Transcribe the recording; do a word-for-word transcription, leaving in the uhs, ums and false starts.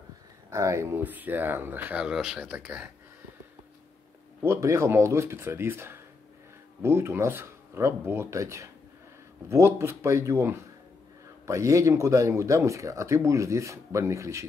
Ай, Мусяндра, хорошая такая. Вот приехал молодой специалист. Будет у нас работать. В отпуск пойдем. Поедем куда-нибудь, да, Муська? А ты будешь здесь больных лечить.